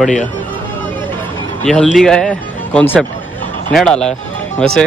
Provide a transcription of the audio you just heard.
बढ़िया, ये हल्दी का है कॉन्सेप्ट, नया डाला है वैसे।